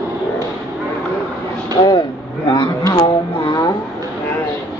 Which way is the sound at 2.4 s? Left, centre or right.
Left.